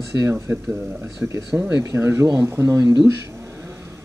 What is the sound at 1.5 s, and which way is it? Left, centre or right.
Speech, centre.